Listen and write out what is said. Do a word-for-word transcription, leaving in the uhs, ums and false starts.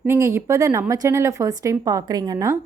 நீங்கள் இப்போ தான் நம்ம சேனலை ஃபர்ஸ்ட் டைம் பார்க்குறீங்கன்னா.